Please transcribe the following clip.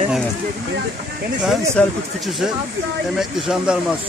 Evet. Ben Serkut Fıçıcı, emekli jandarma.